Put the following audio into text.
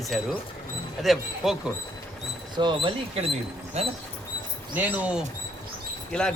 చేశారు అదే folk. So మళ్ళీ ఇక్కడ మీరు నాన్న, నేను ఇలా.